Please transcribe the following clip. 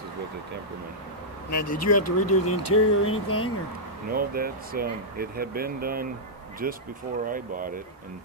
Is with the temperament. Now, did you have to redo the interior or anything? Or? No, that's it had been done just before I bought it, and